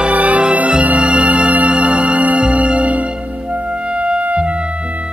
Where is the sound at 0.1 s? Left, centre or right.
Right.